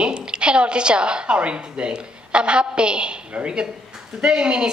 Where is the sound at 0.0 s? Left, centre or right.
Right.